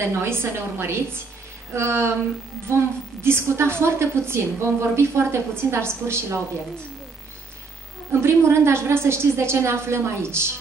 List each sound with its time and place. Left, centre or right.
0.2 s a woman's voice: right
8.1 s a woman's voice: right